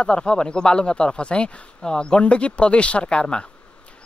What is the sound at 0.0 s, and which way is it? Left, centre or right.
Speech, left.